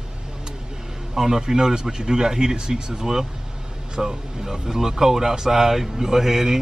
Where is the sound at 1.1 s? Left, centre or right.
Centre.